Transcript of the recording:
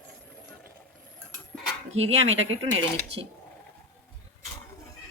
ঘি দিয়ে আমি এটাকে একটু নেড়ে নিচ্ছি।